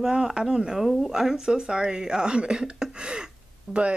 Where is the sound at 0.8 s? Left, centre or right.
Centre.